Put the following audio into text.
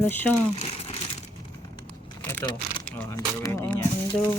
Ano siya? Ito, oh, underwear din yan. Underwear.